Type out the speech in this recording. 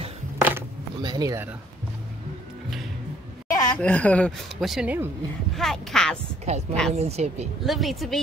मैं नहीं जा रहा। Yeah. What's your name? Hi, Kaz. Kaz. My name is JP. Lovely to meet.